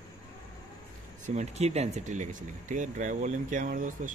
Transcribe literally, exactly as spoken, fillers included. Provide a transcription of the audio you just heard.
Cement की density लेके चलेंगे, ठीक है। ड्राई वॉल्यूम क्या है हमारे दोस्तों?